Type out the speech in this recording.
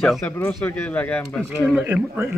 Más sabroso que la gamba. Es que